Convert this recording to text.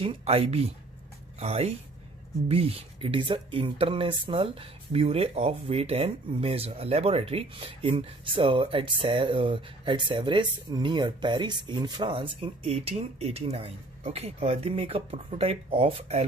In IB, it is an International Bureau of Weight and Measure, a laboratory in at Sevres near Paris in France in 1889. Okay, they make a prototype of